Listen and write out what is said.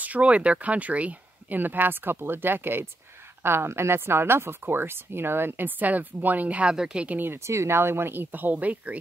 Destroyed their country in the past couple of decades. And that's not enough, of course, you know, and instead of wanting to have their cake and eat it too, now they want to eat the whole bakery.